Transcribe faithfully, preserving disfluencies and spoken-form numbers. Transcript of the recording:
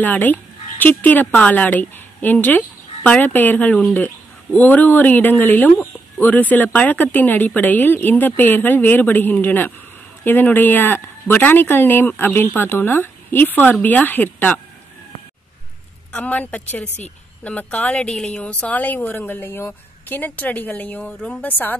பாலாடை, சித்திர பாலாடை என்று பல பெயர்கள் உண்டு. ஒரு ஒரு இடங்களிலும் ஒரு சில பழக்கத்தின் அடிப்படையில் இந்த பெயர்கள் வேறுபடுகின்றன. இதனுடைய பொட்டானிக்கல் நேம் அப்படின்னு பார்த்தோம்னா ஈஃபார்பியா ஹிர்டா. அம்மான் பச்சரிசி நம்ம காலடியிலையும் சாலை ஓரங்கள்லையும் கிணற்றடிகளையும் ரொம்ப சா.